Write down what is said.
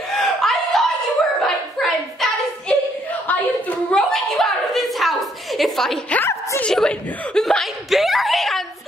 I thought you were my friends. That is it. I am throwing you out of this house if I have to do it with my bare hands.